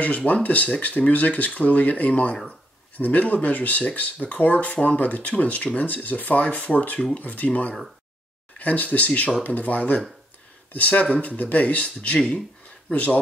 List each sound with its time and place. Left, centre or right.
0.0 s speech: left